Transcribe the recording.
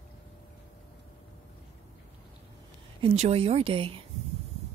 Enjoy your day.